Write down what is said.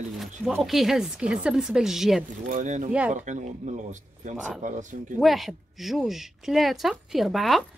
وكيهز بالنسبة للجياب. زوينين ومفرقين من الوسط، فيهم séparation. واحد، جوج، ثلاثة، في أربعة.